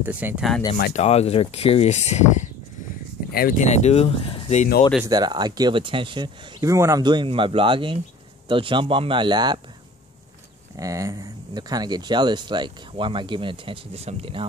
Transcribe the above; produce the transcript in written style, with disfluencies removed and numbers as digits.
At the same time that my dogs are curious. And everything I do, they notice that I give attention. Even when I'm doing my vlogging, they'll jump on my lap and they'll kind of get jealous, like, why am I giving attention to something else?